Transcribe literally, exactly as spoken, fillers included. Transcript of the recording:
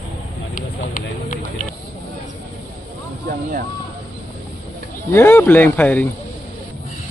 Ye blank firing.